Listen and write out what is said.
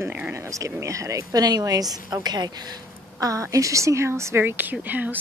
There, and it was giving me a headache. But anyways, okay. Interesting house, very cute house.